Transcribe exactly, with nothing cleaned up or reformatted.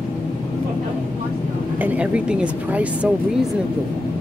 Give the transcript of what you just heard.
And everything is priced so reasonably.